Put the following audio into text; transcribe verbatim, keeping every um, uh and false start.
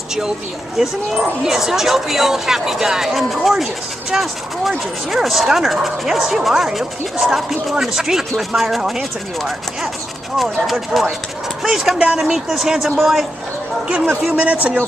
Jovial. Isn't he? He is a jovial, happy guy. And gorgeous. Just gorgeous. You're a stunner. Yes, you are. You people stop people on the street to admire how handsome you are. Yes. Oh, you're a good boy. Please come down and meet this handsome boy. Give him a few minutes and you'll